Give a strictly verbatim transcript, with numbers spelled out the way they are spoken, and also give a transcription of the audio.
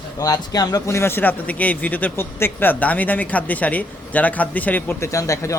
এবং আজকে আমরা পূর্ণিমাসের আপনাদেরকে এই ভিডিওতে প্রত্যেকটা দামি দামি খাদ্য শাড়ি, যারা খাদ্য শাড়ি পরতে চান, দেখা যায়।